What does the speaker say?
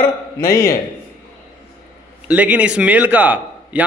नहीं है। लेकिन इस मेल का।